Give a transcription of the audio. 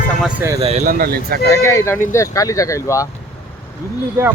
ಸಮಸ್ಯೆ ಇದೆ, ಎಲ್ಲಂದ್ರಲ್ಲಿ ನಿಲ್ಸಕ್ಕೆ. ಯಾಕೆ, ನಾನು ಹಿಂದೆ ಅಷ್ಟು ಖಾಲಿ ಜಾಗ ಇಲ್ವಾ? ಇಲ್ಲಿದೆ.